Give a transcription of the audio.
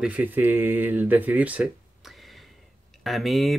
Difícil decidirse. A mí